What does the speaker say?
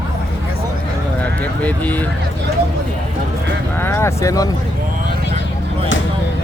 เก็บเวที มาเสียนนท์